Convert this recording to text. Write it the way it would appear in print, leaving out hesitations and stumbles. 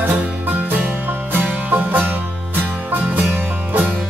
(no speech)